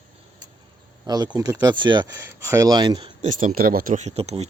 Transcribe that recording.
Але комплектація Highline, десь там треба трохи топові.